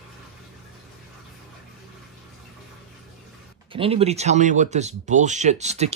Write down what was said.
Can anybody tell me what this bullshit sticky